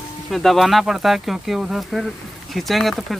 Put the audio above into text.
इसमें दबाना पड़ता है क्योंकि उधर फिर खींचेंगे तो फिर।